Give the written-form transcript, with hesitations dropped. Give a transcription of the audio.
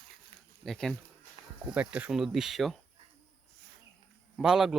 দেখেন খুব একটা সুন্দর দৃশ্য, ভালো লাগলো।